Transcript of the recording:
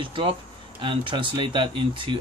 Drop and translate that into